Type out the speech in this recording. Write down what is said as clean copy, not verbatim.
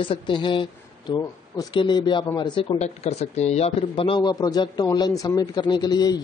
सकते हैं, तो उसके लिए भी आप हमारे से कांटेक्ट कर सकते हैं। या फिर बना हुआ project online submit करने के लिए।